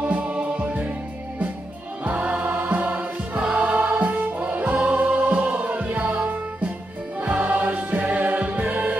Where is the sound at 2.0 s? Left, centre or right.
Right.